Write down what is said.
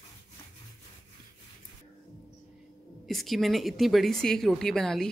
इसकी मैंने इतनी बड़ी सी एक रोटी बना ली।